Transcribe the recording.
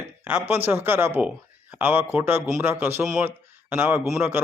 આપ પણ સહકાર આપો. આવા ખોટા ગુમરાહ કરશો મત અને આવા ગુમરાહ.